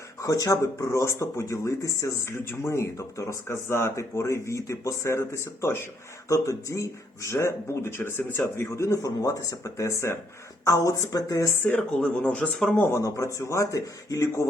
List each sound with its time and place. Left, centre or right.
0.2 s speech: left
11.5 s speech: left
12.9 s speech: left